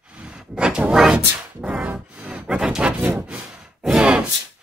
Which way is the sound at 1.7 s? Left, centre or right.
Right.